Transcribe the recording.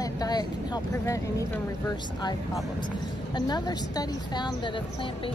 Diet can help prevent and even reverse eye problems. Another study found that a plant-based